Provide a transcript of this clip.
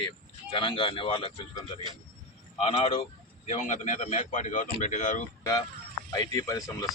ఘనంగా నివాళులర్పించడం జరిగింది. ఆనాడు దివంగత నేత మేకపాటి గౌతమ్ రెడ్డి గారు IT పరిశ్రమల.